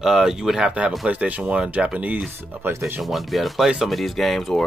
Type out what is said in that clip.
You would have to have a PlayStation 1, Japanese PlayStation 1 to be able to play some of these games, or